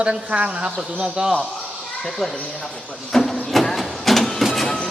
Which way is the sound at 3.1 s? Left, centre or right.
Centre.